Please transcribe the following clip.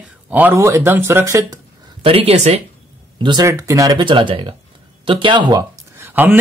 और वो एकदम सुरक्षित तरीके से दूसरे किनारे पे चला जाएगा। तो क्या हुआ, हमने